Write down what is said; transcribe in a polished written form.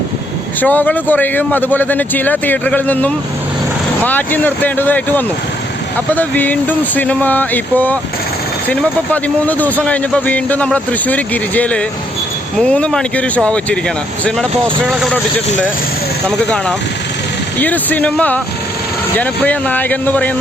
ഷോകൾ കുറയുകയും അതുപോലെ തന്നെ ചില തിയേറ്ററുകളിൽ നിന്നും മാറ്റി നിർത്തേണ്ടതായിട്ട് വന്നു. അപ്പോൾ അത് വീണ്ടും സിനിമ ഇപ്പോൾ 13 ദിവസം കഴിഞ്ഞപ്പോൾ വീണ്ടും നമ്മുടെ തൃശ്ശൂർ ഗിരിജയിൽ 3 മണിക്കൊരു ഷോ വെച്ചിരിക്കുകയാണ്. സിനിമയുടെ പോസ്റ്ററുകളൊക്കെ ഇവിടെ ഒട്ടിച്ചിട്ടുണ്ട്, നമുക്ക് കാണാം. ഈ ഒരു സിനിമ ജനപ്രിയ നായകൻ എന്ന് പറയുന്ന